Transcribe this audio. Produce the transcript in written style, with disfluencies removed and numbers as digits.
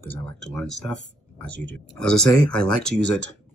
Because I like to learn stuff as you do. As I say, I like to use it.